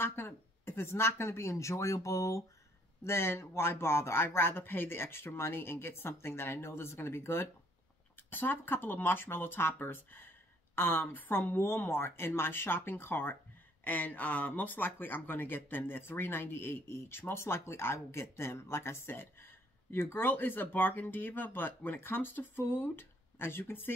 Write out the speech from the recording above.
If it's not going to be enjoyable, then why bother? I'd rather pay the extra money and get something that I know is going to be good. So I have a couple of marshmallow toppers from Walmart in my shopping cart, and most likely I'm going to get them. They're $3.98 each. Most likely I will get them. Like I said, your girl is a bargain diva, but when it comes to food, as you can see,